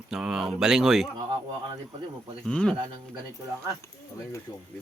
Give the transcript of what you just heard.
Ng balinghoy. Makakakuha ka na din pala mo. Pag wala ng ganito lang ah. Pag lusong.